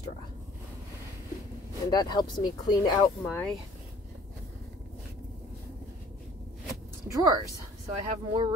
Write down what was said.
And that helps me clean out my drawers, so I have more